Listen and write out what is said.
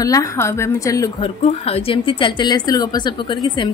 ହେଲା, ଆଉ ଏବେ ଆମେ ଚାଲିଲୁ ଘରକୁ। ଆଉ ଯେମିତି ଚାଲି ଚାଲି ଆସିଥିଲୁ ଗପସପ କରିକି, ସେମିତି।